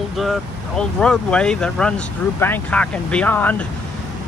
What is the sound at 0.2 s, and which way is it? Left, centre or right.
Speech, centre.